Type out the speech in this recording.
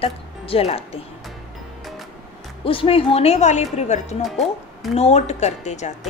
तक जलाते हैं। उसमें होने वाले परिवर्तनों को नोट करते जाते।